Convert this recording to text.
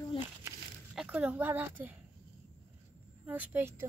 Eccolo, guardate. Lo spetto.